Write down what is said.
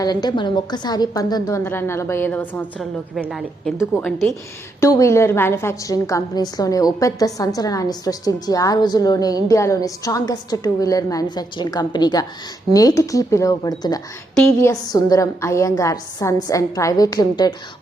అంటే మనం ఒక్కసారి 1945వ సంవత్సరంలోకి వెళ్ళాలి. ఎందుకు అంటే two wheeler manufacturing కంపెనీస్లోనే ఓ పెద్ద సంచలనాన్ని సృష్టించి ఆ రోజుల్లోనే ఇండియాలోని strongest two wheeler manufacturing కంపెనీగా నేటికీ పిలువబడుతున్న TVS Sundaram Iyengar Sons and Private Limited.